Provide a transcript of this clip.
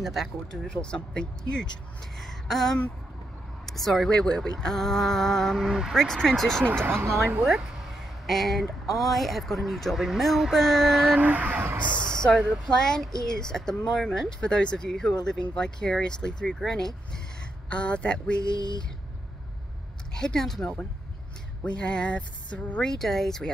The back or dirt or something huge. Sorry, where were we? Greg's transitioning to online work, and I have got a new job in Melbourne. So the plan is at the moment, for those of you who are living vicariously through Granny, that we head down to Melbourne. We have 3 days. We